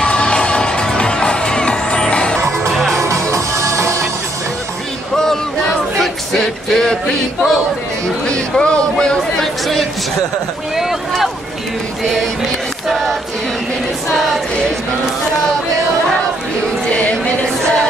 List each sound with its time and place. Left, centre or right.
0.0 s music: left
2.7 s music: centre
5.1 s a sound: centre
6.4 s male singing: centre
8.3 s speech: left
12.0 s male singing: centre